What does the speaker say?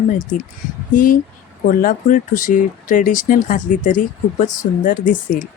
मिळतील. ही कोल्हापुरी ठुशी ट्रेडिशनल घातली तरी खूपच सुंदर दिसेल.